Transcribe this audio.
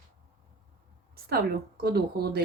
Ставлю, кладу у холодильник.